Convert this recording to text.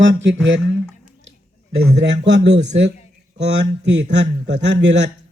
ความคิดเห็น ได้แสดงความรู้สึกก่อนที่ท่านประธานวิรัต